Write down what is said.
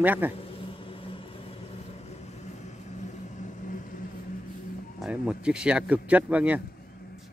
Mét này. Đấy, một chiếc xe cực chất bác nhé.